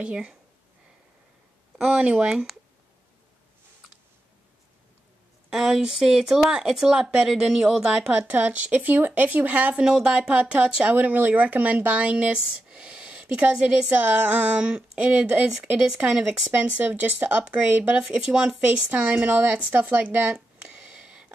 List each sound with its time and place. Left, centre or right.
0.0 s speech: right
1.8 s speech: centre
5.5 s speech: centre
8.1 s speech: right
9.8 s speech: centre
10.9 s speech: right
16.5 s speech: right
17.6 s speech: right
17.9 s speech: centre; by 20.3 s right
20.9 s a sound: right